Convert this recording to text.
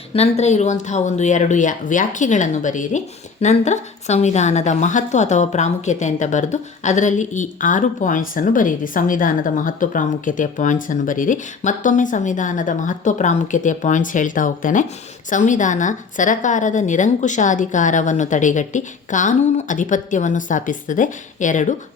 ನಂತರ ಇರುವಂತಹ ಒಂದು ಎರಡು ವ್ಯಾಖ್ಯೆಗಳನ್ನು ಬರೆಯಿರಿ. ನಂತರ ಸಂವಿಧಾನದ ಮಹತ್ವ ಅಥವಾ ಪ್ರಾಮುಖ್ಯತೆ ಅಂತ ಬರೆದು ಅದರಲ್ಲಿ ಈ ಆರು ಪಾಯಿಂಟ್ಸನ್ನು ಬರೆಯಿರಿ. ಸಂವಿಧಾನದ ಮಹತ್ವ ಪ್ರಾಮುಖ್ಯತೆಯ ಪಾಯಿಂಟ್ಸನ್ನು ಬರೀರಿ. ಮತ್ತೊಮ್ಮೆ ಸಂವಿಧಾನದ ಮಹತ್ವ ಪ್ರಾಮುಖ್ಯತೆಯ ಪಾಯಿಂಟ್ಸ್ ಹೇಳ್ತಾ ಹೋಗ್ತೇನೆ. ಸಂವಿಧಾನ ಸರಕಾರದ ನಿರಂಕುಶಾಧಿಕಾರವನ್ನು ತಡೆಗಟ್ಟಿ ಕಾನೂನು ಆಧಿಪತ್ಯವನ್ನು ಸ್ಥಾಪಿಸ್ತದೆ. ಎರಡು.